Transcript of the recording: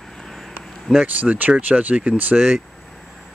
Next to the church, as you can see.